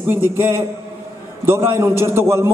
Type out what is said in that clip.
Quindi che dovrà in un certo qual